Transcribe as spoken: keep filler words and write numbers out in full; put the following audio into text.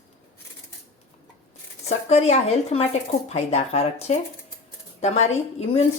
સક્કરિયા health માટે ખૂબ ફાયદાકારક છે. તમારી ઇમ્યુન.